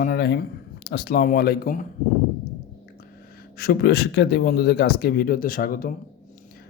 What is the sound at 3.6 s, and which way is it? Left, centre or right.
A man's voice, left.